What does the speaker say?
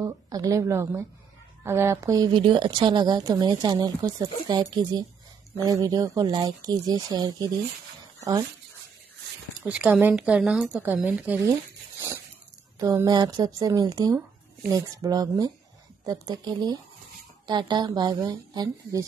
अगले ब्लॉग में। अगर आपको ये वीडियो अच्छा लगा तो मेरे चैनल को सब्सक्राइब कीजिए, मेरे वीडियो को लाइक कीजिए, शेयर कीजिए और कुछ कमेंट करना हो तो कमेंट करिए। तो मैं आप सबसे मिलती हूँ नेक्स्ट ब्लॉग में। तब तक के लिए tata, bye bye and.